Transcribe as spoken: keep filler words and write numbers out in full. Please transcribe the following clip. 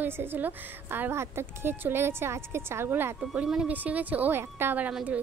এসেছিলো আর ভাত টাত খেয়ে চলে গেছে। আজকে চালগুলো এত পরিমাণে বেশি হয়ে গেছে। ও একটা আবার আমাদের।